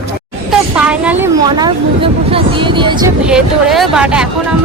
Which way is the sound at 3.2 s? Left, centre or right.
Centre.